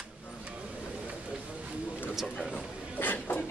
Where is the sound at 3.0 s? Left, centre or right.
Left.